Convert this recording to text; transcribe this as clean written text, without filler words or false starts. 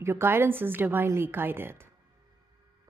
Your guidance is divinely guided.